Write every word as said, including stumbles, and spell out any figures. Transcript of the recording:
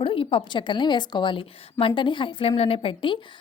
ఇప్పుడు ఈ పప్పు చెక్కల్ని వేసుకోవాలి. మంటని హై ఫ్లేమ్లోనే పెట్టి.